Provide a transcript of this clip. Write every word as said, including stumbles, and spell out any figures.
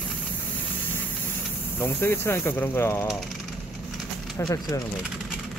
너무 세게 칠하니까 그런 거야. 살살 칠하는 거지.